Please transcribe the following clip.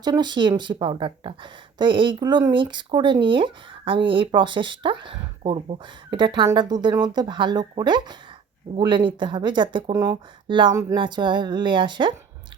জন্য সিএমসি পাউডারটা। তো এইগুলো মিক্স করে নিয়ে আমি এই প্রসেসটা করব। এটা ঠান্ডা দুধের মধ্যে ভালো করে গুলে নিতে হবে যাতে কোনো লাম্প না চলে আসে।